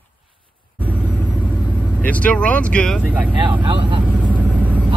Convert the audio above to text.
It still runs good. See, like how?